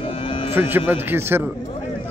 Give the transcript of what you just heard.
في الجمعة كيسر.